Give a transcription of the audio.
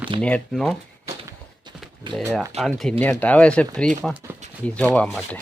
નેટનો, એટલે આનાથી નેટ આવે છે ફ્રીમાં, એ જોવા માટે.